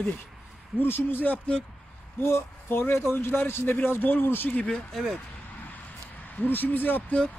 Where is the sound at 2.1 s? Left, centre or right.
Left.